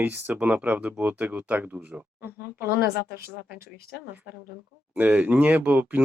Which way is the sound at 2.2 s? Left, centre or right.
Right.